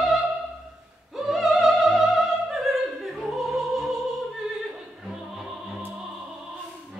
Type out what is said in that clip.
Come il leone al brando.